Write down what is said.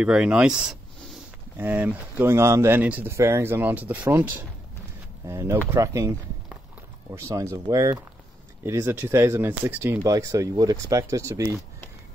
Very nice. Going on then into the fairings and onto the front, no cracking or signs of wear. It is a 2016 bike, so you would expect it to be